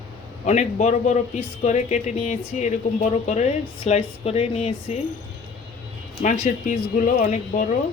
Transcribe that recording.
অনেক বড় বড় পিস করে কেটে নিয়েছি, এরকম বড় করে স্লাইস করে নিয়েছি। মাংসের পিসগুলো অনেক বড়।